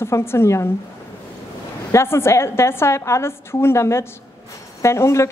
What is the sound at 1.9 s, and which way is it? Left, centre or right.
A woman's voice, left.